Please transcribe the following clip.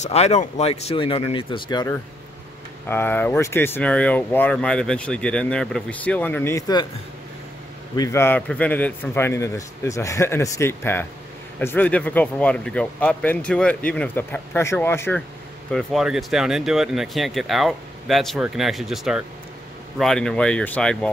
I don't like sealing underneath this gutter. Worst case scenario, water might eventually get in there, but if we seal underneath it, we've prevented it from finding an escape path. It's really difficult for water to go up into it, even if the pressure washer, but if water gets down into it and it can't get out, that's where it can actually just start rotting away your sidewall.